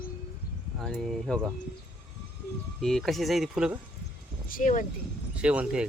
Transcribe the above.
आणि हो का, ही कशी जाईल फुलं का? शेवंती. शेवंती आहे.